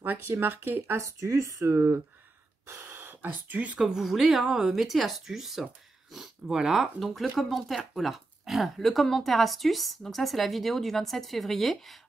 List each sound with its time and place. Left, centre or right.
0.0 s speech: right
0.9 s speech: right
1.7 s speech: right
3.8 s speech: centre